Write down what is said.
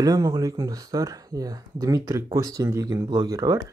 Ассалаумағалейкум, достар! Иә, Дмитрий Костин деген блогер бар.